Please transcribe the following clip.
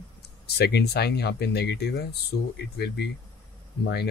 Second sign यहाँ पे negative है, so it will be minus.